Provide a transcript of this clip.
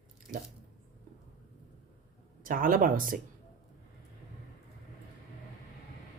ఇట్లా చాలా బాగా వస్తాయి.